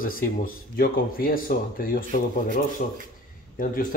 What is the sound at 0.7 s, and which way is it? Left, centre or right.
Speech, left.